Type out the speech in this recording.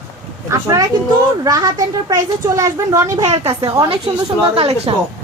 আপনারা কিন্তু রাহাত এন্টারপ্রাইজে চলে আসবেন রনি ভাইয়ের কাছে, অনেক সুন্দর সুন্দর কালেকশন।